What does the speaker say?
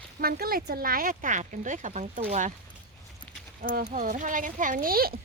มันก็เลยจะไล่อากาศกันด้วยค่ะบางตัว เออเหอะทำอะไรกันแถวนี้